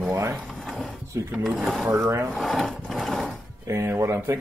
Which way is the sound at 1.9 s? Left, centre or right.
Right.